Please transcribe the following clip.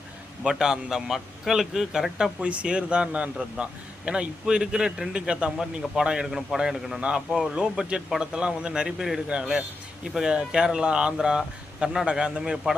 But அந்த மக்களுக்கு கரெக்டாக போய் சேருதான்னன்றது தான். ஏன்னா இப்போ இருக்கிற ட்ரெண்டுக்கு ஏற்ற மாதிரி நீங்கள் படம் எடுக்கணும், படம் எடுக்கணும்னா அப்போது லோ பட்ஜெட் படத்தெல்லாம் வந்து நிறைய பேர் எடுக்கிறாங்களே. இப்போ கேரளா, ஆந்திரா, கர்நாடகா அந்த மாதிரி படம்.